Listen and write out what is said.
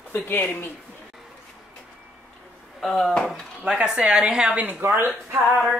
Spaghetti meat. Like I said, I didn't have any garlic powder.